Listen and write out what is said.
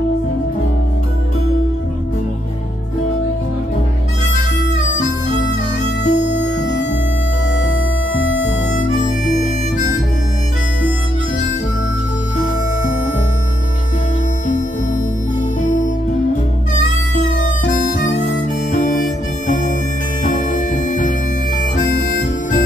(no speech)